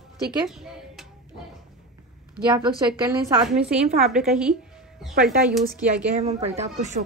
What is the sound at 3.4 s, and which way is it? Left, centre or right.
A woman's voice, centre.